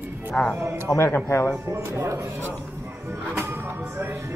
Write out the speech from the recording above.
Ah, American Pale Ale, please.